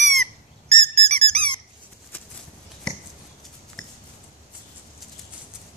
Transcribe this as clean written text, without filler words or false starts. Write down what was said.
(no speech)